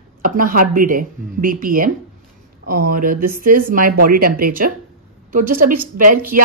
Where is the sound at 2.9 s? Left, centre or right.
Right.